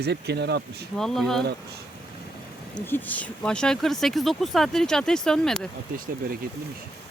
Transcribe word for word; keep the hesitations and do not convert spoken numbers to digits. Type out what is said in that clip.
Hep kenara atmış. Vallahi. Kıyılara atmış. Hiç aşağı yukarı sekiz dokuz saattir hiç ateş sönmedi. Ateş de bereketliymiş.